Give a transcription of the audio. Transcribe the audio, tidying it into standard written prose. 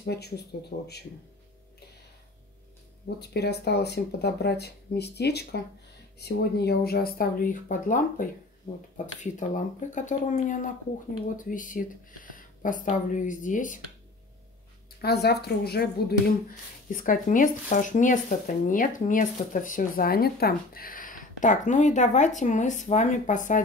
Себя чувствуют, в общем. Вот теперь осталось им подобрать местечко. Сегодня я уже оставлю их под лампой. Вот под фитолампой, которая у меня на кухне вот висит. Поставлю их здесь. А завтра уже буду им искать место, потому что места-то нет, место-то все занято. Так, ну и давайте мы с вами посадим.